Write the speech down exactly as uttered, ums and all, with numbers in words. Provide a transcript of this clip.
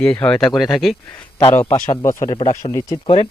দিয়ে সহায়তা করে থাকি। তারাও পাঁচ সাত বছরের প্রোডাকশন নিশ্চিত করেন।